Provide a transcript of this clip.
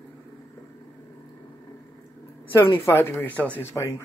75 degrees Celsius by increasing.